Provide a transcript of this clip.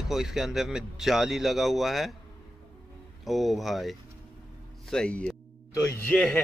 देखो इसके अंदर में जाली लगा हुआ है। ओ भाई सही है। तो ये है।